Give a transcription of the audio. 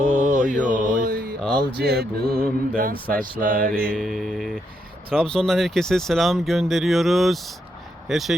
Oy oy, al cebimden saçları. Trabzon'dan herkese selam gönderiyoruz. Her şey.